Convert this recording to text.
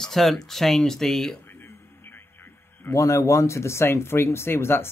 Change the 101 to the same frequency. Was that